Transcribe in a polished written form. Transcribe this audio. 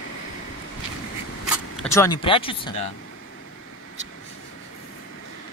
А что, они прячутся? Да.